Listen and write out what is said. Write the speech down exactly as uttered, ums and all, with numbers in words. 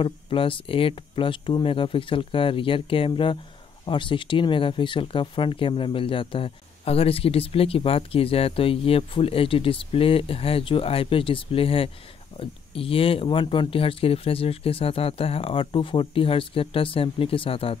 Plus eight plus two megapixel का rear camera और sixteen megapixel का फ्रंट camera मिल जाता है। अगर इसकी डिस्प्ले की बात की जाए तो ये full H D display है जो I P S display है। ये one twenty hertz के रिफ्रेश रेट के साथ आता है और to forty hertz के टच सैम्पलिंग के साथ आता है।